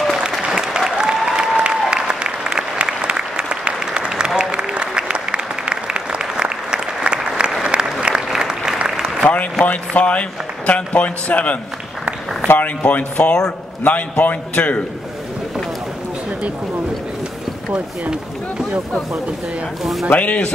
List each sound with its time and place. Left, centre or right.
0.5 s applause: centre
8.1 s applause: centre
9.7 s a man's voice: left
19.8 s speech: centre
20.1 s a man's voice: left